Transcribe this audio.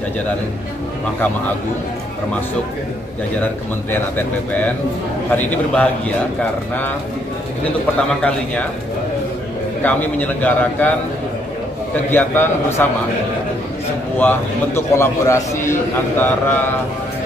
Jajaran Mahkamah Agung, termasuk jajaran Kementerian ATR BPN, hari ini berbahagia karena ini untuk pertama kalinya kami menyelenggarakan kegiatan bersama, sebuah bentuk kolaborasi antara